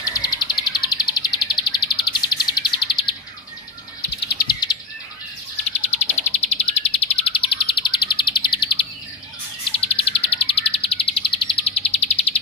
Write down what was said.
(no speech)